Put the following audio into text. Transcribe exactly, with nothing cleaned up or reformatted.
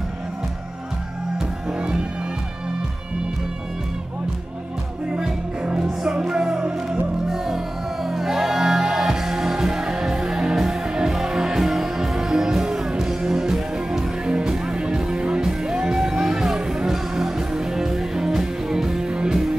When you make some room.